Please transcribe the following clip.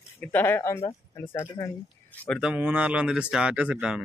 ഇത്താ എന്താ എന്റെ സ്റ്റാറ്റസ് കാണിക്കും. ഒരുത്ത മൂന്നാറിൽ വന്നിട്ട് സ്റ്റാറ്റസ് ഇട്ടാണ്.